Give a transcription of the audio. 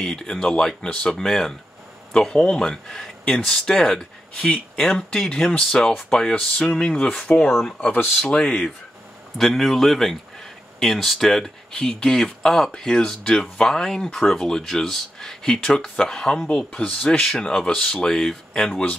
In the likeness of men. The Holman. Instead, he emptied himself by assuming the form of a slave. The New Living. Instead, he gave up his divine privileges. He took the humble position of a slave and was